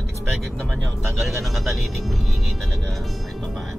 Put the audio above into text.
Expected naman yun, tanggal ka ng catalytic, may ingay talaga kahit papaano.